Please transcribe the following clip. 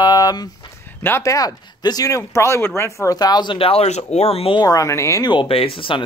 Not bad. This unit probably would rent for $1,000 or more on an annual basis on a